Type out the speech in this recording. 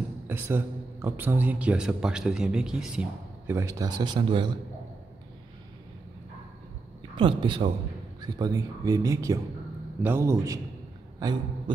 Essa opçãozinha aqui, ó, essa pastazinha bem aqui em cima. Você vai estar acessando ela. E pronto, pessoal. Vocês podem ver bem aqui, ó, download. Aí.